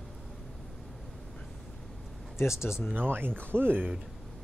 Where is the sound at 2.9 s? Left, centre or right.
Right.